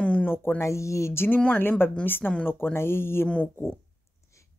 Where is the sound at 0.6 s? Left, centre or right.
Left.